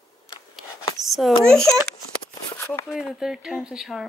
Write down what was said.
So hopefully the third time's a charm.